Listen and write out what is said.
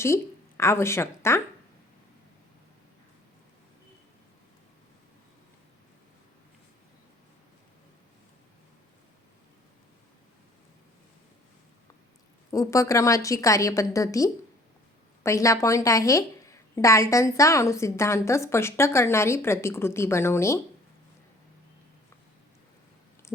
आवश्यकता. उपक्रमाची कार्यपद्धती. पहिला पॉईंट आहे डाल्टनचा अणुसिद्धांत स्पष्ट करणारी प्रतिकृती बनवणे.